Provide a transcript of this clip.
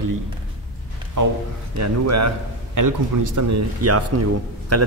Lide. Og ja, nu er alle komponisterne i aften jo relativt.